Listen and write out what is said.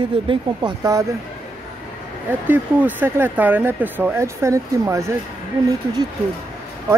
Bem comportada. É tipo secretária, né, pessoal? É diferente demais, é bonito de tudo.